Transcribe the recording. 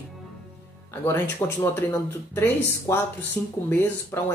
Agora a gente continua treinando 3, 4, 5 meses para um